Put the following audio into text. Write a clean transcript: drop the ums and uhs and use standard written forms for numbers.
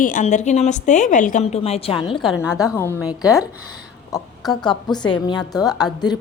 అందరికీ నమస్తే, welcome to my channel Karunada home maker. ఒక్క కప్పు సేమియాతో.